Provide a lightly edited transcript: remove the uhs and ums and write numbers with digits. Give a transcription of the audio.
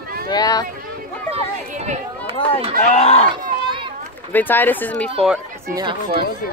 Yeah. Big Titus isn't before. It's gonna be half four.